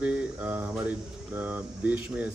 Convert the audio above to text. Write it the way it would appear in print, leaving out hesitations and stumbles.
हमारे देश में।